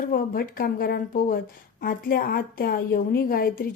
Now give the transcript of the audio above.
भट कामगारांपोवत आतल्या आत त्या यवनी गायत्री.